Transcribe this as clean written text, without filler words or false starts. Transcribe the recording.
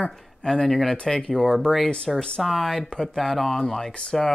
And then you're gonna take your bracer side, put that on like so.